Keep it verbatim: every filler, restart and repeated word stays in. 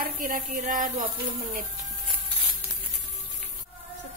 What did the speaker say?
Kira-kira dua puluh menit.